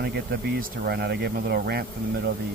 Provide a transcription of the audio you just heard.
To get the bees to run out, I gave them a little ramp from the middle of the